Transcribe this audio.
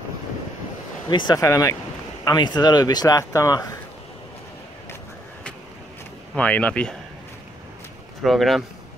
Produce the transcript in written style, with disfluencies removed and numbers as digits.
Visszafele meg, amit az előbb is láttam, a mai napi program.